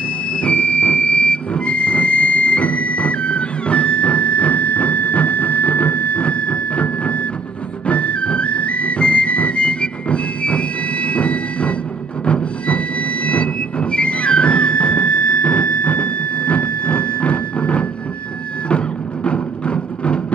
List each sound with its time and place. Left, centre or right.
0.4 s music: left
12.3 s train: left
19.2 s music: left